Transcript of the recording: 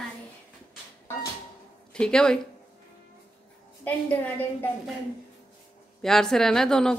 ठीक है भाई, done done done done done. प्यार से रहना है दोनों।